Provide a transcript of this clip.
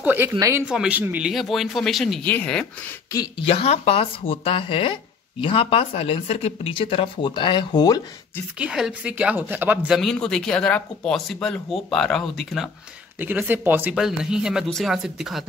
को एक नई इंफॉर्मेशन मिली है, वो इंफॉर्मेशन ये है कि यहां पास होता है, यहां पास साइलेंसर के नीचे तरफ होता है होल, जिसकी हेल्प से क्या होता है। अब आप जमीन को देखिए, अगर आपको पॉसिबल हो पा रहा हो दिखना, लेकिन वैसे पॉसिबल नहीं है, मैं दूसरे हाथ से दिखाता हूं।